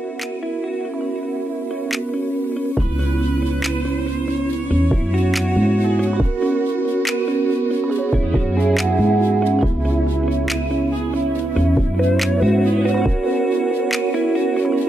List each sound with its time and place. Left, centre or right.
5.5 s music: left
12.2 s music: centre